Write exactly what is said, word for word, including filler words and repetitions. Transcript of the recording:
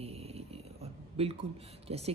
और बिल्कुल जैसे।